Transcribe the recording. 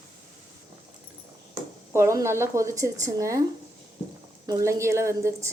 குழம்பு நல்லா கொதிச்சிருச்சுங்க. முள்ளங்கியெல்லாம் வெந்துருச்சு.